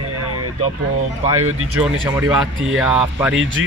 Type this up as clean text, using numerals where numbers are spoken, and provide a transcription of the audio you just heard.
Dopo un paio di giorni siamo arrivati a Parigi.